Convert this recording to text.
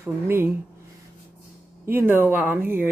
For me, you know, while I'm here.